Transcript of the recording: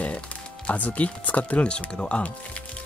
小豆使ってるんでしょうけど、あん。